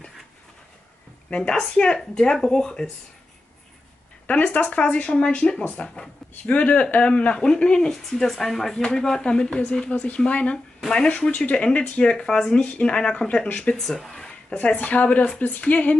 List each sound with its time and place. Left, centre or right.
1.3 s speech: left
4.3 s speech: left; by 7.9 s centre
7.9 s speech: centre
9.9 s speech: left
11.1 s speech: left
12.8 s speech: centre
13.7 s speech: centre
14.6 s speech: left